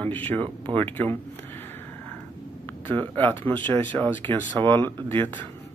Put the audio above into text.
یہِ چھُ پٲٹھۍ کیوٚم۔ تہٕ اَتھ منٛز چھِ اَسہِ آز کینٛہہ سوال دِتھ۔